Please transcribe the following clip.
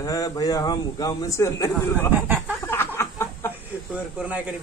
है भैया, हम गांव में से नहीं मिलवा। कोरोना कनी।